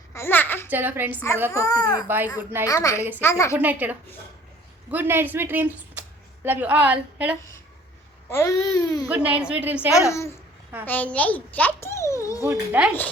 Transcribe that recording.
ಚಲೋ ಫ್ರೆಂಡ್ಸ್, ಮಲ್ಗಕ್ಕೆ ಹೋಗ್ತಿದೀವಿ. ಬಾಯ್, good night. ಬೆಳಗ್ಗೆ ಸಿಗ್ತೀವಿ. Good night ಹೇಳು. Good night, sweet dreams, love you all ಹೇಳು. Good night, sweet dreams ಹೇಳು. ಹಾಂ, ಗುಡ್ ನೈಟ್.